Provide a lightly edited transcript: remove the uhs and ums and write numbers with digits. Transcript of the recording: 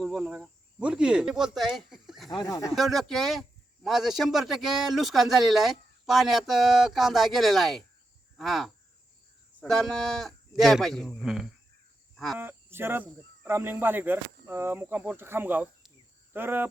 बोलणार का? बोल की. मी बोलताय. हा. टक्के माझं 100% नुकसान झालेलं आहे. पाण्यात कांदा गेलेला आहे. हा, दान द्यायला पाहिजे. शरद रामलिंग भालेकर, मुक्काम पोस्ट खामगाव. तर.